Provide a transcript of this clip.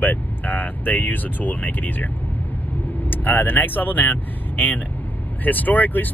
But they use a tool to make it easier. The next level down, and historically